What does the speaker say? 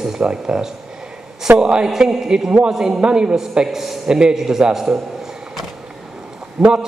Like that. So I think it was in many respects a major disaster. Not